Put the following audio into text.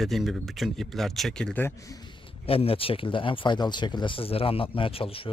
Dediğim gibi bütün ipler çekildi. En net şekilde, en faydalı şekilde sizlere anlatmaya çalışıyorum.